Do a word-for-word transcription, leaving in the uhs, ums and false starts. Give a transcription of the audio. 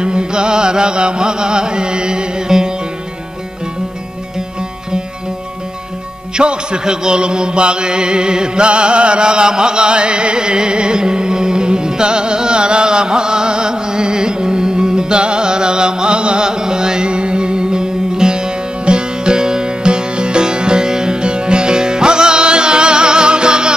Dar ağam ağayım. Çok sıkı kolumun bağı, dar ağam ağayım, dar ağam ağayım, dar ağam ağayım. Ağam.